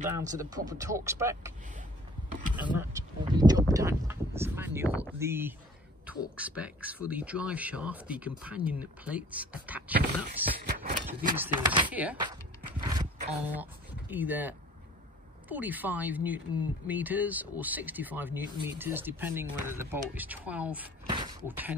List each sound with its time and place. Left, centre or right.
0.0 s speech: centre
2.5 s speech: centre
9.9 s speech: right
11.2 s speech: centre
12.8 s zipper: centre
15.4 s speech: centre